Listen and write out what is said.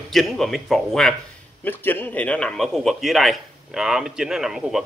Chính và mic phụ ha. Mic chính thì nó nằm ở khu vực dưới đây. Đó, mic chính nó nằm ở khu vực.